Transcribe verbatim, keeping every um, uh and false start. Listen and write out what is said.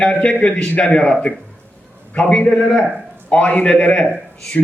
Erkek ve dişiden yarattık. Kabilelere, ailelere,